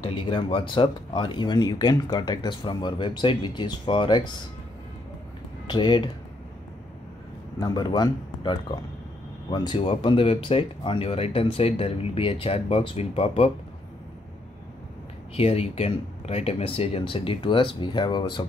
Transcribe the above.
Telegram, WhatsApp, or even you can contact us from our website, which is forextrade1.com. Once you open the website, on your right hand side there will be a chat box will pop up. Here you can write a message and send it to us. We have our